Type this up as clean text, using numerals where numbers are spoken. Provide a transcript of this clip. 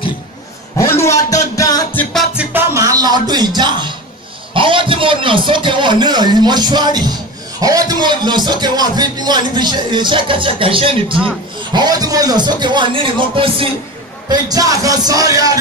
Olúwa, dandan tipátipá màá la ọdún ìjà. Ọwọ́ tí mo nà sókè wọn níràn yìí mọ́ṣúárì. Ọwọ́ tí mo nà sókè wọn fi wọn níbi ṣẹ́kẹ́ṣẹkẹ̀ ṣé nìdí. Ọwọ́ tí mo nà sókè wọn nírìn mọ́ pósí. Pé já kan sọ́ọ́rì.